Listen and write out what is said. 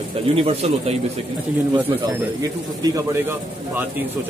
Universal होता है basically. अच्छा, यूनिवर्सल काम है। ये 250 का पड़ेगा, बाहर 300।